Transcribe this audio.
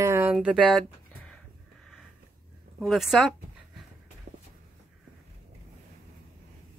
And the bed lifts up.